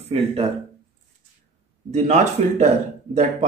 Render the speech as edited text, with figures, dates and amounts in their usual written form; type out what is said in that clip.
Filter. The notch filter that